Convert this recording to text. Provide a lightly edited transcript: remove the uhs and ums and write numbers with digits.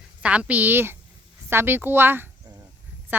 3 ปี 3 ปีกว่า เออ